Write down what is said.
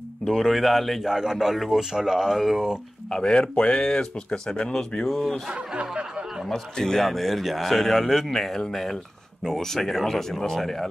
Duro y dale, ya hagan algo salado. A ver, pues que se ven los views. Nomás Sí, a ver, ya. Cereales, nel, nel. No, cereales Seguiremos haciendo no. cereales.